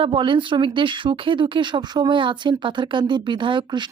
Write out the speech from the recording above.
বলেন, শ্রমিকদের সুখে দুঃখে সবসময় আছেন পাথারকান্দির বিধায়ক কৃষ্ণ।